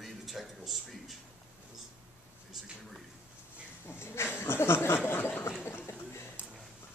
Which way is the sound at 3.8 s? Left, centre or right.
Left.